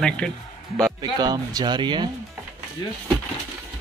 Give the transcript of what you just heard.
Connected. पे काम जारी है।